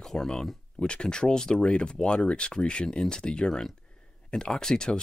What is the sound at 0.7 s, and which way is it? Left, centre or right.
Speech, left.